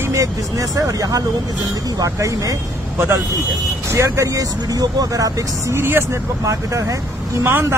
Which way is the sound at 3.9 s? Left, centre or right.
Right.